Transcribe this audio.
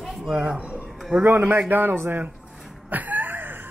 Wow. We're going to McDonald's then.